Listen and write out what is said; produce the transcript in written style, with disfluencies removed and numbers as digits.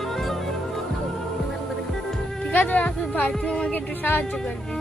ঠিক আছে রাসেল ভাই, তুই আমাকে একটু সাহায্য করবি।